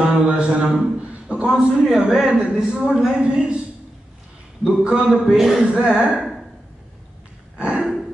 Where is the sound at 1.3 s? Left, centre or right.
Right.